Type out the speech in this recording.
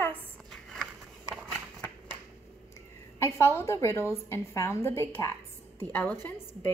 I followed the riddles and found the big cats, the elephants,